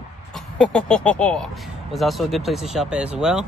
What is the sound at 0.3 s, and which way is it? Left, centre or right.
Speech, centre.